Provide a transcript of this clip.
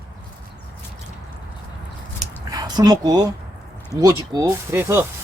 술 먹고 우거짓고 그래서.